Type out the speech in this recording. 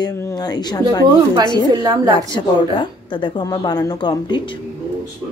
ঈশান বানিয়ে ফেললাম লাচ্ছা পরোটা। তা দেখো আমার বানানো কমপ্লিট।